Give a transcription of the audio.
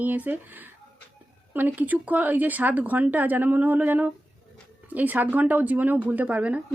নিয়ে এসে মানে কিছুক্ষণ এই যে 7 ঘন্টা যেন মনে হলো যেন এই 7 ঘন্টা ও জীবনেও ভুলতে পারবে না।